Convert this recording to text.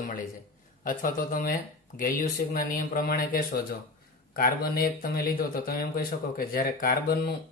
મળી જાય. અથવા તો તમે ગેલ્યુસિકના નિયમ પ્રમાણે કહેશો, જો કાર્બન એક તમે લીધો તો તમે એમ કહી શકો કે જ્યારે કાર્બનનું